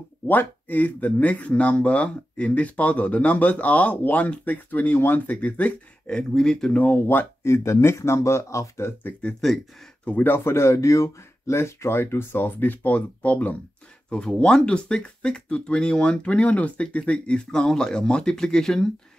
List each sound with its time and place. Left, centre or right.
0.3 s speech: left
6.0 s speech: centre
6.8 s speech: left
9.2 s speech: left
10.3 s speech: left; by 18.9 s centre